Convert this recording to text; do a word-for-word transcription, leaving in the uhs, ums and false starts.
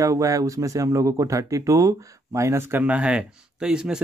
हुआ है उसमें से हम लोगों को thirty two minus करना है। तो इसमें से।